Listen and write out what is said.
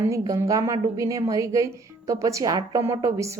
ગંગામાં ડૂબીને મરી ગઈ તો પછી આટલો મોટો વિશ્વાસ.